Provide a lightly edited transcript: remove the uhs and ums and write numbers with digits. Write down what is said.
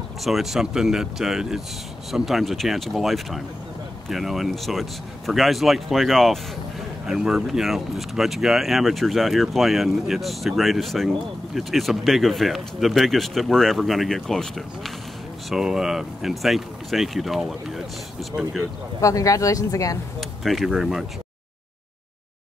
So it's something that it's sometimes a chance of a lifetime, and so it's for guys that like to play golf, and we're just a bunch of guys, amateurs out here playing. It's the greatest thing. It's a big event, the biggest that we're ever going to get close to. So, and thank you to all of you. It's been good. Well, congratulations again. Thank you very much.